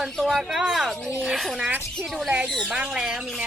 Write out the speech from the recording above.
ส่วนตัวก็มีสุนัขที่ดูแลอยู่บ้างแล้วมีแม